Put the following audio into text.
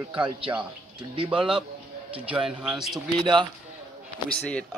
Culture to develop, to join hands together. We say it.